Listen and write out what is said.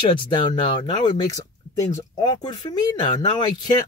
Shuts down now. Now it makes things awkward for me now. Now I can't.